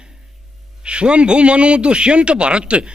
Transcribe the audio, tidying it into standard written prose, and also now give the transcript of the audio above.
Swayambhu Manu Dushyant Bharat.